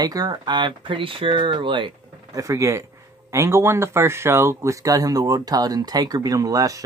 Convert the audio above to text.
Taker, I'm pretty sure, wait, I forget. Angle won the first show, which got him the world title, and Taker beat him the last show.